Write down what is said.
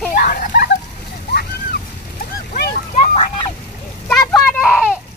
Wait, step on it! Step on it!